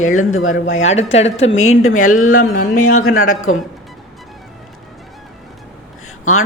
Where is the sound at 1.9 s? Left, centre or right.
Left.